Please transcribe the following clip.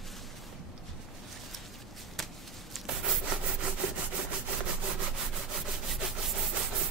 (no speech)